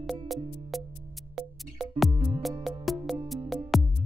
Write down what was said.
(no speech)